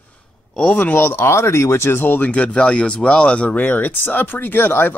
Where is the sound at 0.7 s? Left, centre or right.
Left.